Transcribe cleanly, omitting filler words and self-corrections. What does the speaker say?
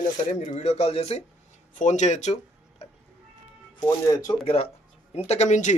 సరే మీరు video call చేసి ఫోన్ చేయొచ్చు. దగ్గర ఇంతకు మించి.